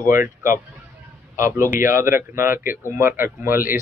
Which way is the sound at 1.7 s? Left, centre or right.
Right.